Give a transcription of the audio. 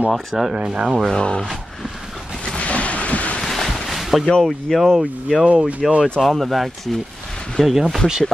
Walks out right now, we're all. Oh, yo, yo, yo, yo, it's on the back seat. Yo, you got to push it